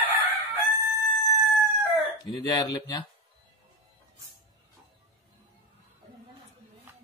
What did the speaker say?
Ini dia airlipnya.